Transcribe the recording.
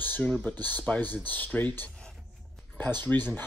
Sooner but despised straight. Past reason.